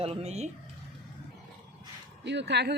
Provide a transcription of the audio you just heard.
ఉన్నాయి. ఇవి కాకర.